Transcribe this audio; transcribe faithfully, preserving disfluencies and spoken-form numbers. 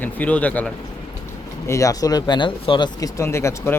ফিরোজা colour. এই যে আঁচলের প্যানেল, সরাস স্টোন দিয়ে কাজ করে।